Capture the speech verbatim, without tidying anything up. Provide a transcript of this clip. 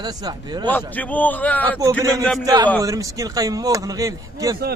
صاحبي. وتجيبوا. مسكين قيموت نغيب الحكام.